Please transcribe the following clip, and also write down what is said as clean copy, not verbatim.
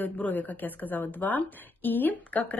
Брови, как я сказала, два. И как